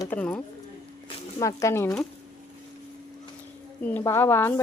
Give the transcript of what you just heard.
వెళ్తున్నాం మా అక్క నేను. నిన్న బాగా వాన.